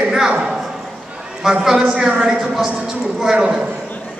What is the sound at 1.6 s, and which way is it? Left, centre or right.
A man's voice, centre.